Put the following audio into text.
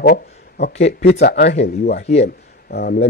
Okay, Peter Ahen, you are here. Let